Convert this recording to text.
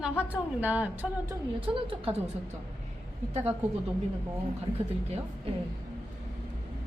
화청이나 천연쪽이에요. 천연쪽 가져오셨죠? 이따가 그거 녹이는 거 가르쳐 드릴게요. 예.